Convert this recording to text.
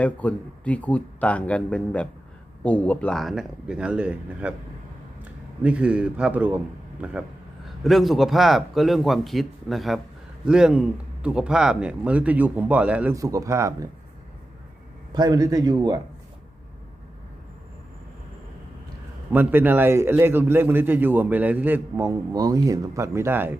คนที่คู่ต่างกันเป็นแบบปู่กับหลานนะอย่างนั้นเลยนะครับ นี่คือภาพรวมนะครับ เรื่องสุขภาพก็เรื่องความคิดนะครับ เรื่องสุขภาพเนี่ยมฤตยูผมบอกแล้ว เรื่องสุขภาพเนี่ย ไพ่มฤตยูอ่ะ มันเป็นอะไรเลขมฤตยูมันเป็นอะไรที่เลขมองเห็นสัมผัสไม่ได้